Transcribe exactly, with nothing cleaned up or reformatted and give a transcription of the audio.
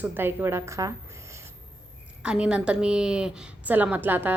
सुद्धा एक वेळा खा. आणि नंतर मी चला म्हटलं आता.